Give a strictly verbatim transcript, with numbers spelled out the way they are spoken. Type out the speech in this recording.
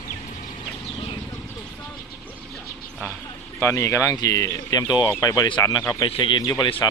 อ่าตอนนี้กำลังที่เตรียมตัวออกไปบริษัทนะครับ ไปเช็คอินอยู่บริษัท。